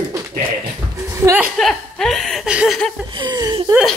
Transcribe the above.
Dead.